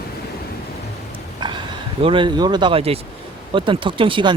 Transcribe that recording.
요러다가 이제 어떤 특정 시간.